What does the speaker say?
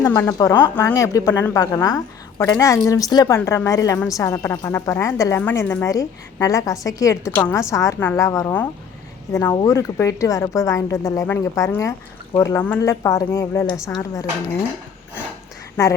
பண்ண போகிறோம். வாங்க எப்படி பண்ணணும்னு பார்க்கலாம். உடனே 5 நிமிஷத்தில் பண்ணுற மாதிரி லெமன் சாதம் இப்போ நான் பண்ண போகிறேன். இந்த லெமன் இந்த மாதிரி நல்லா கசக்கி எடுத்துக்கோங்க, சாறு நல்லா வரும். இதை நான் ஊருக்கு போயிட்டு வரப்போது வாங்கிட்டு வந்த லெமன். இங்கே பாருங்கள், ஒரு லெமனில் பாருங்கள் எவ்வளோ சாறு வருதுன்னு. நான்.